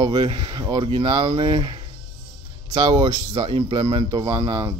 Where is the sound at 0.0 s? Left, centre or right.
Centre.